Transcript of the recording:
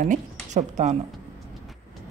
అని చెప్తాను.